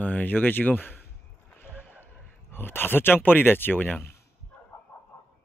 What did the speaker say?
저게 지금 5장벌이 됐지요, 그냥.